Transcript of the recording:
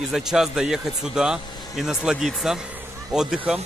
И за час доехать сюда и насладиться отдыхом.